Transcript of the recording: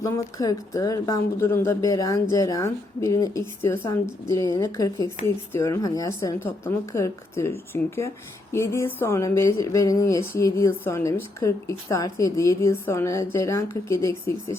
Toplamı 40'tır. Ben bu durumda Beren, Ceren birini x diyorsam diğerine 40 eksi x diyorum. Hani yaşların toplamı 40'tır çünkü. 7 yıl sonra Beren'in yaşı 7 yıl sonra demiş. 40 x artı 7. 7 yıl sonra Ceren 47 eksi x.